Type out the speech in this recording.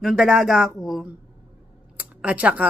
Nung dalaga ako, at saka